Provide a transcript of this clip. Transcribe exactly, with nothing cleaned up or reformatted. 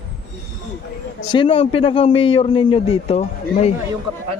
Sino ang pinakang mayor ninyo dito? May Yung kap-